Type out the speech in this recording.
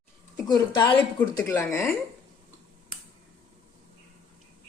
இதுக்கு ஒரு தாளிப்பு கொடுத்துக்கலாங்க.